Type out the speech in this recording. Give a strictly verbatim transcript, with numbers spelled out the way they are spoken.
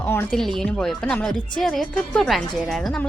ഓണത്തിന് ലീവിന് പോയപ്പോൾ നമ്മളൊരു ചെറിയ ട്രിപ്പ് പ്ലാൻ ചെയ്തായിരുന്നു. നമ്മൾ.